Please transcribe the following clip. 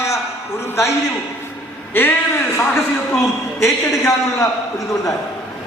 ഒരു ധൈര്യവും ഏത് സാഹസികത്വവും ഏറ്റെടുക്കാനുള്ള ഒരു ഇതുണ്ടായി.